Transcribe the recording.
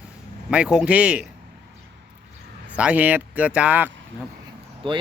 ไม่คงที่ สาเหตุเกิดจากนะครับตัว